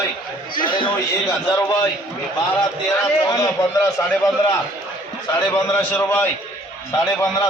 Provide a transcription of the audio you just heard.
9.5, 1000 रुपये, 12, 13, 14, 15, 15.5, 1550 रुपये, 15.5.